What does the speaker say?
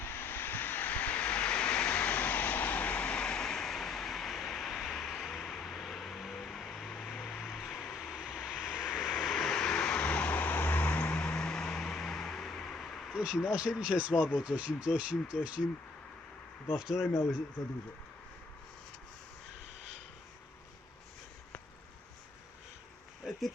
Coś i nasze dzisiaj słabo, coś im. Chyba wczoraj miały za dużo. Ty.